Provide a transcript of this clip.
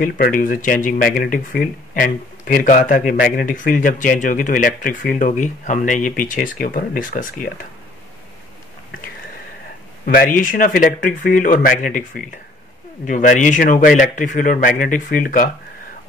Produce a changing magnetic field, and फिर कहा था कि मैग्नेटिक फील्ड जब चेंज होगी तो इलेक्ट्रिक फील्ड होगी। हमने ये पीछे इसके ऊपर डिस्कस किया था। Variation of electric field और मैग्नेटिक फील्ड, जो वेरिएशन होगा इलेक्ट्रिक फील्ड और मैग्नेटिक फील्ड का,